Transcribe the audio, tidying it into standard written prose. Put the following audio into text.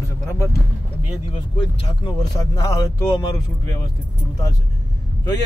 છે, બરાબર? 2 દિવસ કોઈ જાતનો વરસાદ ના આવે તો અમારું શૂટ વ્યવસ્થિત પૂરું થશે. જોઈએ.